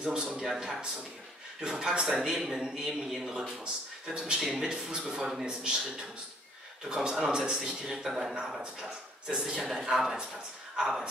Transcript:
Um dir einen Takt zu geben. Du verpackst dein Leben in eben jenen Rhythmus. Wippst im Stehen mit Fuß, bevor du den nächsten Schritt tust. Du kommst an und setzt dich direkt an deinen Arbeitsplatz. Setz dich an deinen Arbeitsplatz.